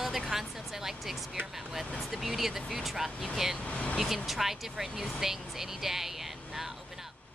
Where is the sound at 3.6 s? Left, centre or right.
Left.